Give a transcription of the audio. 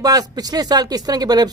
पास पिछले साल किस तरह के बल्ब।